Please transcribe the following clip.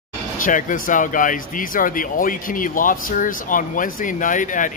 Check this out, guys. These are the all-you-can-eat lobsters on Wednesday night at